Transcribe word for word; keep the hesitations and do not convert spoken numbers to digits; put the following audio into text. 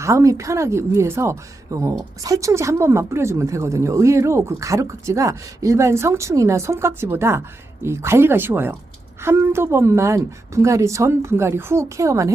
마음이 편하기 위해서 어, 살충제 한 번만 뿌려주면 되거든요. 의외로 그 가루깍지가 일반 성충이나 솜깍지보다 이 관리가 쉬워요. 한두 번만 분갈이 전, 분갈이 후 케어만.